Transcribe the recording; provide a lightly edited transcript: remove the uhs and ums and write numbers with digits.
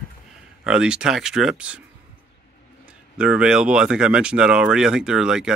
Are these Tackstrips. They're available. I think I mentioned that already. I think they're like